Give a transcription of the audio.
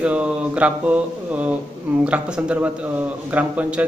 Grab संदर्भात ग्रामपंचायत.